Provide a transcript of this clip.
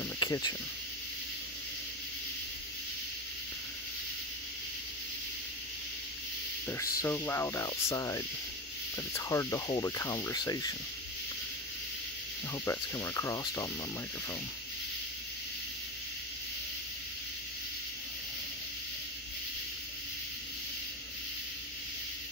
In the kitchen. They're so loud outside that it's hard to hold a conversation. I hope that's coming across on the microphone.